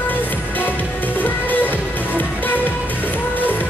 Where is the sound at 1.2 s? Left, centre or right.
Left.